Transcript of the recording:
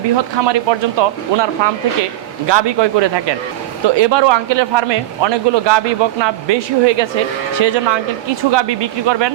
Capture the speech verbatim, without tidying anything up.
বৃহৎ খামারি পর্যন্ত ওনার ফার্ম থেকে গাভী ক্রয় করে থাকেন। তো এবারও আঙ্কেলের ফার্মে অনেকগুলো গাভী বকনা বেশি হয়ে গেছে, সেই জন্য আঙ্কেল কিছু গাভী বিক্রি করবেন।